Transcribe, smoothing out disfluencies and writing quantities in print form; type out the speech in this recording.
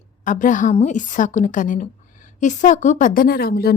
అబ్రహాము ఇస్సాకును కనెను. ఇస్సాకు పద్దనరాములో.